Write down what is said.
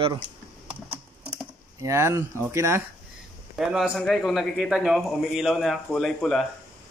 Yan, okay na. Ayan mga sangkay, kung nakikita nyo, umiilaw na kulay pula.